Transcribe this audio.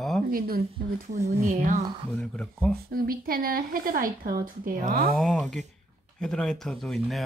여기 눈, 여기 두 눈이에요. 눈을 그렸고. 여기 밑에는 헤드라이터 두 개요. 여기 헤드라이터도 있네요.